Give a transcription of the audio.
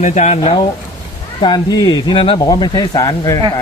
อาจารย์แล้วการที่นั่นนะบอกว่าไม่ใช่สารอะไรต่าง